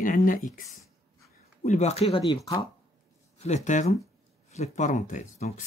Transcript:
عندنا x، والباقي غادي يبقى في les termes، في les parenthèses. Donc.